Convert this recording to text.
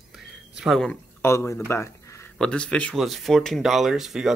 It's probably went all the way in the back. But this fish was $14 if you guys.